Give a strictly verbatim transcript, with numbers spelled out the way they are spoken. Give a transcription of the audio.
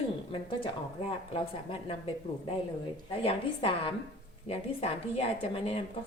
มันก็จะออกรากเราสามารถนำไปปลูกได้เลย และอย่างที่สามอย่างที่สามที่ย่าจะมาแนะนำก็